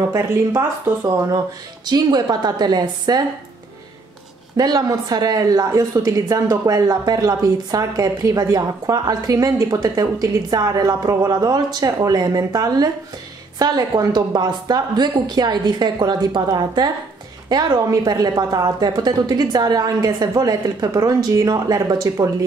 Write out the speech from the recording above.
Per l'impasto sono 5 patate lesse, della mozzarella, io sto utilizzando quella per la pizza che è priva di acqua, altrimenti potete utilizzare la provola dolce o l'emmental, sale quanto basta, 2 cucchiai di fecola di patate e aromi per le patate. Potete utilizzare anche, se volete, il peperoncino, l'erba cipollina.